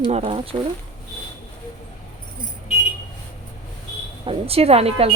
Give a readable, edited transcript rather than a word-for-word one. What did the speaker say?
ఉన్నారా చూడు, మంచి రాణి కలర్.